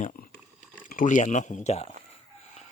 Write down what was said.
ทุเรียนเนาะผมจะ